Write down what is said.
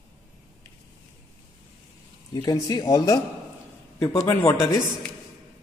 You can see all the peppermint water is